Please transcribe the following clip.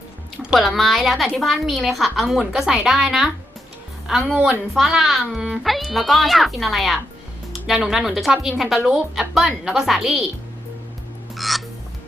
ผลไม้แล้วแต่ที่บ้านมีเลยค่ะองุ่นก็ใส่ได้นะ องุ่นฝรั่ง แล้วก็ชอบกินอะไรอ่ะ อย่างหนูนะหนูจะชอบกินแคนตาลูปแอปเปิ้ลแล้วก็สาลี่